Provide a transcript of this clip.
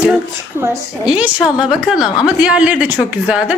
Çıkmasın. İnşallah bakalım. Ama diğerleri de çok güzeldi.